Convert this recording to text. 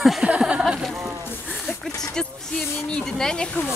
Tak určitě zpříjemnění dne někomu.